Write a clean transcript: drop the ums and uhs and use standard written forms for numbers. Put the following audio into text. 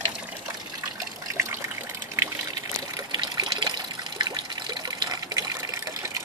(no speech)